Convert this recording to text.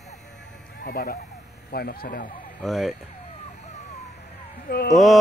How about that? Flying upside down. All right. Oh.